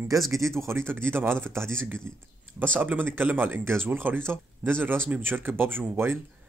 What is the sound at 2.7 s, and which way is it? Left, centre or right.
Speech, right.